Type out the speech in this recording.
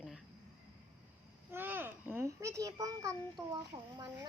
นะ แม่ หืม วิธีป้องกันตัวของมัน